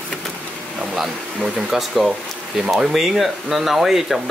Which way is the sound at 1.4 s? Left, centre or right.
Centre.